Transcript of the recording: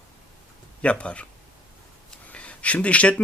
yapar. Şimdi işletme